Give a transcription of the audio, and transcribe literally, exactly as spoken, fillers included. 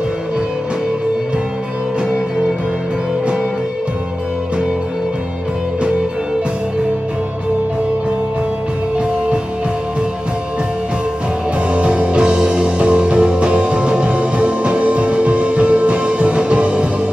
(no speech)